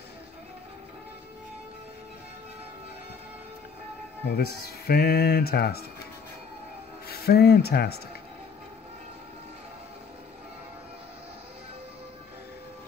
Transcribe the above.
Oh, this is fantastic. Fantastic.